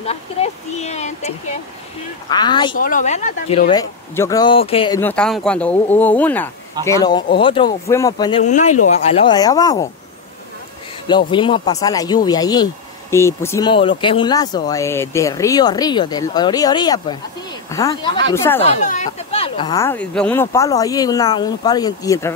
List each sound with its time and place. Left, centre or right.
0.0 s speech: left
2.8 s speech: left
4.1 s speech: centre
11.1 s speech: centre
18.6 s speech: left